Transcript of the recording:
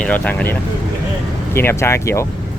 เราสั่งอันนี้นะ กินกับชาเขียว